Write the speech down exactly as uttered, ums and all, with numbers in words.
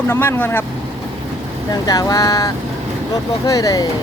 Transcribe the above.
น้ำมันก่อนครับ เนื่องจากว่ารถบ่เคยได้